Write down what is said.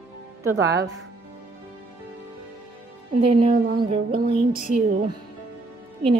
the love. And they're no longer willing to,